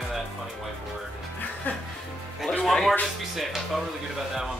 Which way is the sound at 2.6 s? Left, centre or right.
Centre.